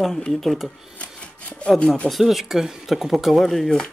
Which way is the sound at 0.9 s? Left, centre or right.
Left.